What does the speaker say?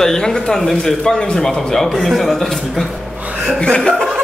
이 향긋한 냄새, 빵 냄새를 맡아보세요. 아웃백 냄새 나지 않습니까?